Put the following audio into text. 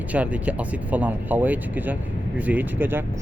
İçerideki asit falan havaya çıkacak, yüzeye çıkacak.